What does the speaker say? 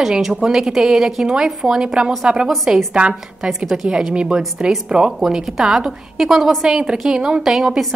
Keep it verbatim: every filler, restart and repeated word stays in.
Gente, eu conectei ele aqui no iPhone para mostrar para vocês, tá? Tá escrito aqui Redmi Buds três Pro conectado, e quando você entra aqui não tem opção.